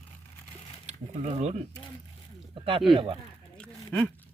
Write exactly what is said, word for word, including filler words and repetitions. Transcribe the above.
มันคนละรุ่น ประกาศเรียกว่า